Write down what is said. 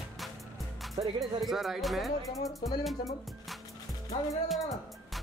Sir इकडे, sir. Sir, right में. समोर, समोर, सोनाली मॅम समोर. मॅम इकडे बघा ना.